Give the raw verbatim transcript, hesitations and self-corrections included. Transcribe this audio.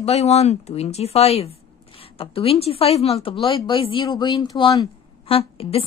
By one، twenty-five. طب twenty-five multiplied by zero point one، ها، ال.